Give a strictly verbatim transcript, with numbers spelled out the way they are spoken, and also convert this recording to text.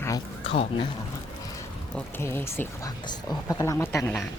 ขายของนะคะ โอเคสิผักโอ้พกำลังมาตั้งร้าน